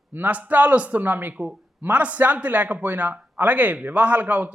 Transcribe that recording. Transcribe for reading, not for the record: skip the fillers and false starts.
నష్టాలు వస్తున్నా, మీకు మనశ్శాంతి లేకపోయినా, అలాగే వివాహాలు కావచ్చు.